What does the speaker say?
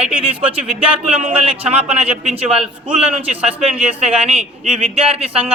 బయటికి తీసుకొచ్చి విద్యార్థుల ముంగల్ని క్షమాపణ చెప్పించి వాళ్ళ స్కూళ్ళ నుంచి సస్పెండ్ చేస్తే గానీ ఈ విద్యార్థి సంఘ.